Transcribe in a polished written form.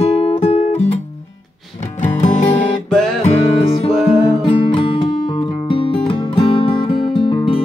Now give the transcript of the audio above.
Need better as well.